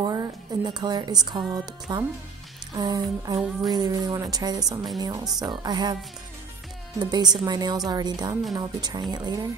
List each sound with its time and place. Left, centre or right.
0.0 s speech: centre
7.0 s speech: centre